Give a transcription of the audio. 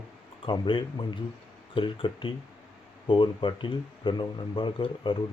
Kamble, Manju Karirkatti, Pawan Patil, Pranab Nimbalkar, Arun.